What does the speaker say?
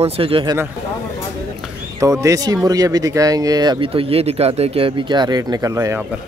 से जो है ना, तो देसी मुर्गी अभी दिखाएंगे। अभी तो ये दिखाते हैं कि अभी क्या रेट निकल रहा है यहाँ पर।